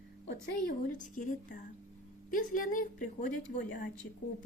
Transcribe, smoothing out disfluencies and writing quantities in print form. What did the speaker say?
Оце його людські літа. Після них приходять волячі, купи.